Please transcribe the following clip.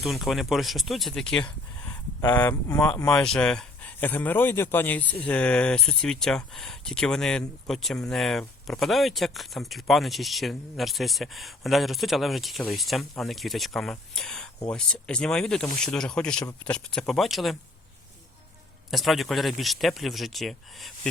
Тунка, вони поруч ростуть, це такі майже ефемероїди в плані суцвіття, тільки вони потім не пропадають, як там тюльпани чи ще нарциси. Вони далі ростуть, але вже тільки листям, а не квіточками. Ось. Знімаю відео, тому що дуже хочу, щоб ви теж це побачили. Насправді кольори більш теплі в житті.